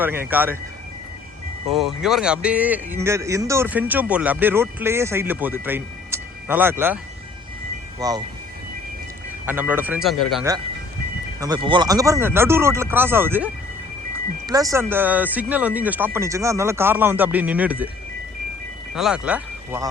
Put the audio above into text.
பாருங்க என் காரு. ஓ, இங்கே பாருங்க, அப்படியே இங்கே எந்த ஒரு ஃபென்ஸும் போடல, அப்படியே ரோட்லேயே சைடில் போகுது ட்ரெயின். நல்லா இருக்குல்ல? வாவ். அண்ட் நம்மளோட ஃப்ரெண்ட்ஸ் அங்கே இருக்காங்க. நம்ம இப்போ போகலாம். அங்கே பாருங்க, நடு ரோட்டில் கிராஸ் ஆகுது. ப்ளஸ் அந்த சிக்னல் வந்து இங்கே ஸ்டாப் பண்ணி வச்சுங்க, அதனால கார்லாம் வந்து அப்படியே நின்றுடுது. நல்லா இருக்குல்ல? வா.